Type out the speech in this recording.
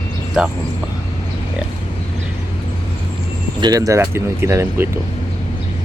Dahon pa. Ayan. Ang gaganda natin nung tinanim ko ito.